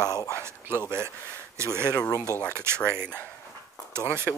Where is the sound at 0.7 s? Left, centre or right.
Right.